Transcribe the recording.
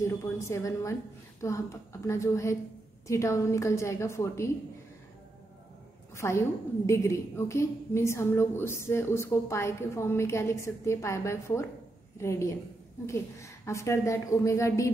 0.71, तो हम अपना जो है थीटा वो निकल जाएगा 45 degree. Okay, means हम लोग उसको पाई के फॉर्म में क्या लिख सकते हैं, pi by 4 radian. Okay, after that omega d.